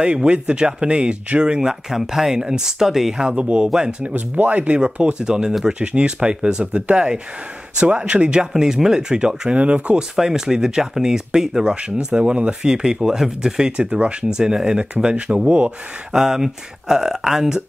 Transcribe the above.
With the Japanese during that campaign and study how the war went, and it was widely reported on in the British newspapers of the day. So actually Japanese military doctrine, and of course famously the Japanese beat the Russians, they're one of the few people that have defeated the Russians in a conventional war, and